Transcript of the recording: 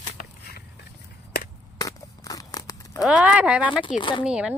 เอ้ยไผว่ามากินซ้ำนี่มัน